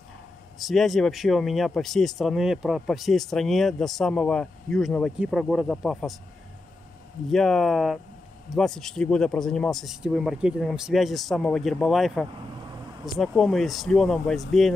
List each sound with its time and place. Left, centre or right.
0.6 s speech: centre
7.2 s speech: centre